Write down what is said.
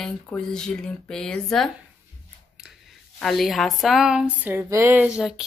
Tem coisas de limpeza. Ali ração, cerveja, aqui.